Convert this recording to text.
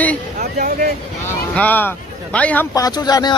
आप जाओगे? हाँ भाई, हम पांचों जाने।